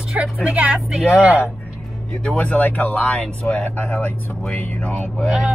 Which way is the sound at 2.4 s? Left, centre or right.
Left.